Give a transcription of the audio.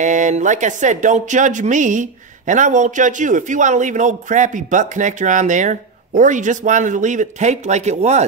And like I said, don't judge me, and I won't judge you. If you want to leave an old crappy butt connector on there, or you just wanted to leave it taped like it was.